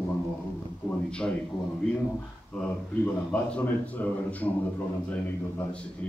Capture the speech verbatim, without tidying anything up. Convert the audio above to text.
Kuvano, kuvani čaj i kuvano vino, prigodan vatromet, računamo da program traje negde od dvadeset tri.